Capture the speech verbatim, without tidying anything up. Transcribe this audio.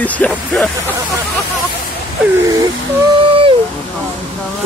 Deyishyapti.